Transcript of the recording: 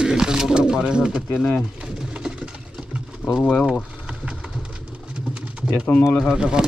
Esta es otra pareja que tiene los huevos. Y esto no les hace falta.